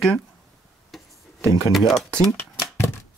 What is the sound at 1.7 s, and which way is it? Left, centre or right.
Speech, centre.